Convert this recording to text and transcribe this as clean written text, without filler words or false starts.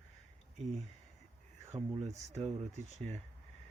i hamulec teoretycznie.